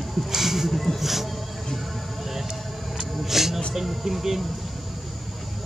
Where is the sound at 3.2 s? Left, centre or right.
Centre.